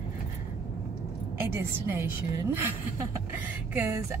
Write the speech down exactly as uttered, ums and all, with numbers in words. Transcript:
A destination because